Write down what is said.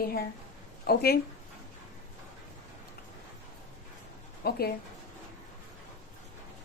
हैं। Okay okay.